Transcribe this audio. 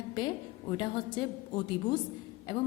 থাকবে ওইটা হচ্ছে অতিভুজ এবং।